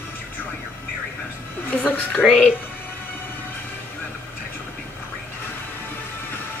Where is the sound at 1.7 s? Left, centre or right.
Left.